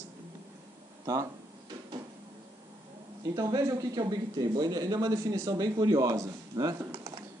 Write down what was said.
Tá? Então veja o que que é o Big Table. Ele é uma definição bem curiosa, né?